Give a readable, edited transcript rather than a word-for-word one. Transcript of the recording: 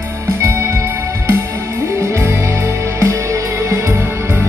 (no speech)